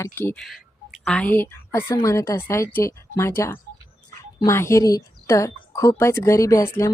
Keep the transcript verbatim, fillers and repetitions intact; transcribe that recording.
आहे असं म्हणत असायचे. माझ्या माहेरी तर खूपच गरिबी असल्यामुळे.